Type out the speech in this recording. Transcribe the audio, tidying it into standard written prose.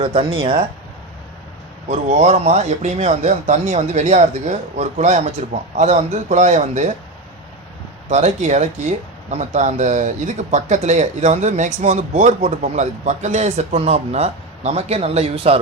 தண்ணியை ஒரு ஓரமாக எப்படியுமே வந்து அந்த தண்ணியை வந்து வெளியாகிறதுக்கு ஒரு குழாய் அமைச்சிருப்போம். அதை வந்து குழாயை வந்து தரைக்கு இறக்கி நம்ம அந்த இதுக்கு பக்கத்துலேயே இதை வந்து மேக்ஸிமம் வந்து போர் போட்டிருப்போம்ல, அதுக்கு பக்கத்துலேயே செட் பண்ணோம் அப்படின்னா நமக்கே நல்ல யூஸாக இருக்கும்.